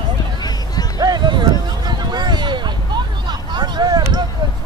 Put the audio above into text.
Hey, let's get the win. Andrea, Brooklyn.